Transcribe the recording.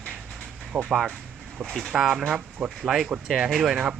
ก็ฝากกดติดตามนะครับ กดไลค์กดแชร์ให้ด้วยนะครับ